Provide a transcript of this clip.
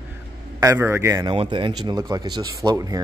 Ever again. I want the engine to look like it's just floating here.